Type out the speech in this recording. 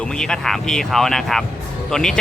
เมื่อกี้ก็ถามพี่เขานะครับ ตัวนี้จะ